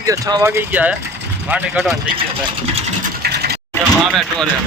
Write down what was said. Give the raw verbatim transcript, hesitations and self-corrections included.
છ વાગી ગયા હે, માંડવી કાઢવાનું થઈ ગયો છે. જો આમે ટોરે.